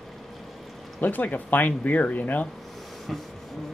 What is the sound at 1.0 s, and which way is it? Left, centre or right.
Speech, left.